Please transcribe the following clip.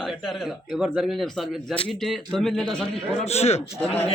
ఎవరు జరిగింది సార్? జరిగింటే 9 నెలల సార్ పోరాడుతున్నాం. 9.